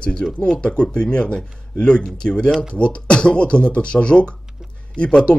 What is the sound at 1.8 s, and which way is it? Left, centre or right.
Speech, left.